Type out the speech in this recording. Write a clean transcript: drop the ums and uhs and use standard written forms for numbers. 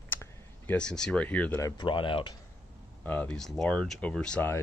You guys can see right here that I brought out these large oversized